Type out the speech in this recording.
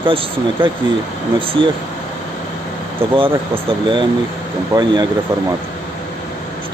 Качественно, как и на всех товарах, поставляемых компанией «Агроформат».